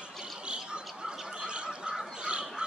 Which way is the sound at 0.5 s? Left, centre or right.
Right.